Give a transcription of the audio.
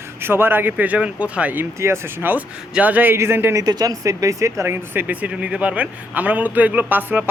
সবার আগে পেয়ে যাবেন কোথায়? Imtiaz fashion house. যা যা এই ডিজাইনটা নিতে চান set by set, তারা কিন্তু সেট বাই সেটও নিতে পারবেন। আমরা মূলত এগুলো 5 কালার।